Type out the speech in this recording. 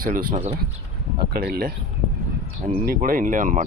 Side చూసినా కదా, అక్కడ ఇల్లే, అన్నీ కూడా ఇండ్లే అనమాట.